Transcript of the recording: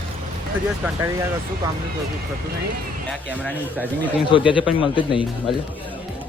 આખો દિવસ કંટાળી ગયા, કશું કામનું થતું નહીં. આ કેમેરાની ચાર્જિંગની પિન શોધ્યા છે પણ મળતી જ નહીં. મળે.